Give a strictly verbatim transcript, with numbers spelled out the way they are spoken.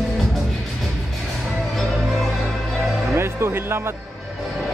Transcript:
रमेश तू हिलना मत।